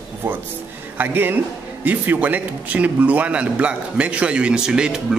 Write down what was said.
Volts. Again, if you connect between blue 1 and black, make sure you insulate blue.